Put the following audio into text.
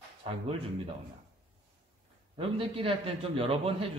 자극을 줍니다. 오면. 여러분들끼리 할 때는 좀 여러 번 해주세요.